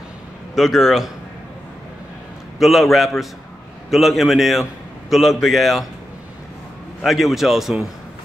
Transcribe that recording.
The girl. Good luck, rappers. Good luck, Eminem. Good luck, Big Al. I get with y'all soon.